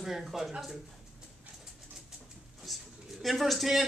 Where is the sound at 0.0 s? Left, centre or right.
Centre.